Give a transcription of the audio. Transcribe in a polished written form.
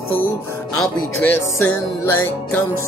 Fool. I'll be dressing like I'm